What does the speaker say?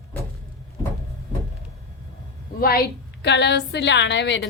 White കളേഴ്സിലാണ് വരുന്നത്.